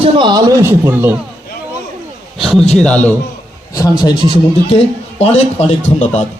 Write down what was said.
যেন আলো এসে পড়ল, সূর্যের আলো। সানশাইন শিশু মন্দিরকে অনেক অনেক ধন্যবাদ।